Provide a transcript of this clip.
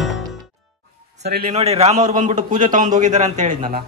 Sir ಇಲ್ಲಿ ನೋಡಿ, ರಾಮ್ ಅವ್ರು ಬಂದ್ಬಿಟ್ಟು ಪೂಜೆ ತಗೊಂಡ್ ಹೋಗಿದ್ದಾರೆ ಅಂತ ಹೇಳಿದ್ನಲ್ಲ.